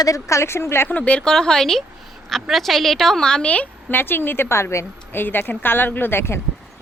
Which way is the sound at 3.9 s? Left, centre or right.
Left.